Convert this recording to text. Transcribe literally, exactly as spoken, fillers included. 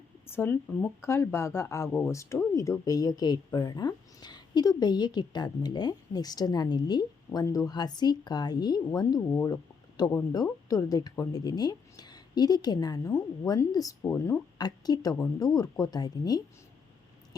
ಸ್ವಲ್ಪ ಮುಕ್ಕಾಲು ಭಾಗ ಆಗುವಷ್ಟು ಇದು ಬೇಯೋಕ್ಕೆ ಇಟ್ಬಿಡೋಣ. ಇದು ಬೇಯೋಕ್ಕೆ ಇಟ್ಟಾದಮೇಲೆ ನೆಕ್ಸ್ಟ್ ನಾನಿಲ್ಲಿ ಒಂದು ಹಸಿ ಕಾಯಿ, ಒಂದು ಹೋಳು ತೊಗೊಂಡು ತುರಿದಿಟ್ಕೊಂಡಿದ್ದೀನಿ. ಇದಕ್ಕೆ ನಾನು ಒಂದು ಸ್ಪೂನು ಅಕ್ಕಿ ತೊಗೊಂಡು ಹುರ್ಕೋತಾ ಇದ್ದೀನಿ.